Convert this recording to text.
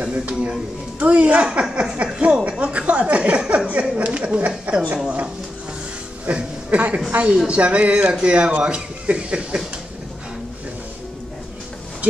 对啊，好，我看者，是阮昏倒啊。啊伊。啥物彼个鸡仔外去？